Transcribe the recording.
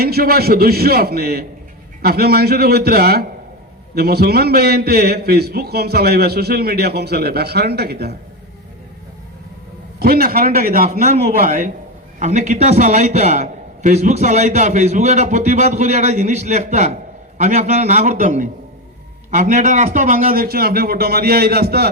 আইনসভার সদস্য আপনে, আপনে মানষরে কইতরা যে মুসলমান ভাইয়াইন্তে ফেসবুক কম চালাইবা, সোশ্যাল মিডিয়া কম চালাইবা, কারণটা কিতা? কইন না, কারণটা কিতা? আপনার মোবাইল, আপনে কিতা চালাইতা, ফেসবুক চালাইতা, ফেসবুকে একটা প্রতিবাদ করি একটা জিনিস লেখতা, আমি আপনারে না করতাম নি? আপনে একটা রাস্তা ভাঙ্গা দেখছেন, আপনে ফটো মারিয়া এই রাস্তা।